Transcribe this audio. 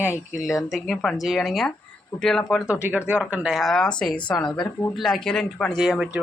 അയക്കില്ല. എന്തെങ്കിലും പണി ചെയ്യുകയാണെങ്കിൽ കുട്ടികളെ പോലെ തൊട്ടിക്കിടത്തി ഉറക്കണ്ടേ, ആ സൈസാണ്. ഇവരെ കൂട്ടിലാക്കിയാലേ എനിക്ക് പണി ചെയ്യാൻ പറ്റുള്ളൂ.